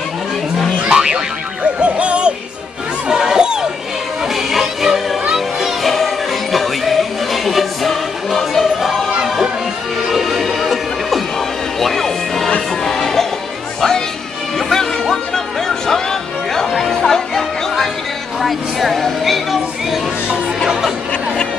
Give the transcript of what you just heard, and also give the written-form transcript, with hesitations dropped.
Hey, you busy working up there, son? Yeah. Yeah, you busy, dude. Right here. Okie dokie.